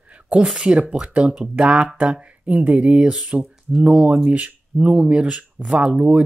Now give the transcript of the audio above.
Confira, portanto, data, endereço, nomes, números, valores.